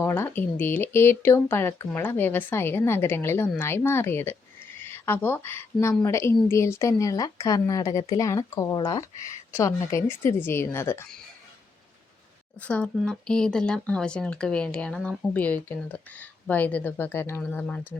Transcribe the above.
കോളാർ ഇന്ത്യയിലെ ഏറ്റവും പഴക്കമുള്ള വ്യാവസായിക നഗരങ്ങളിൽ ഒന്നായി മാറിയത്. അപ്പോൾ നമ്മുടെ ഇന്ത്യയിൽ തന്നെയുള്ള കർണാടകത്തിലാണ് കോളാർ സ്വർണ്ണഖനി സ്ഥിതി ചെയ്യുന്നത്. സ്വർണം ഏതെല്ലാം ആവശ്യങ്ങൾക്ക് വേണ്ടിയാണ് നാം ഉപയോഗിക്കുന്നത്? വൈദ്യുത ഉപകരണങ്ങളുടെ നിർമ്മാണത്തിന്.